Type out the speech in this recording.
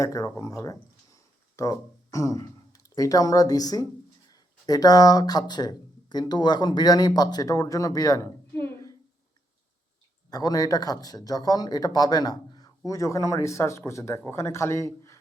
একই রকমভাবে। তো এইটা আমরা দিছি, এটা খাচ্ছে, কিন্তু ও এখন বিরিয়ানি পাচ্ছে, এটা ওর জন্য বিরিয়ানি। এখন এটা খাচ্ছে, যখন এটা পাবে না, ওই যে ওখানে আমরা রিসার্চ করছি, দেখ ওখানে খালি।